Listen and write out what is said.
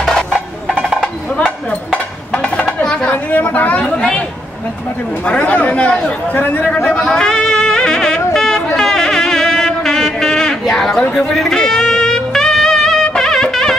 Chiranjeevi.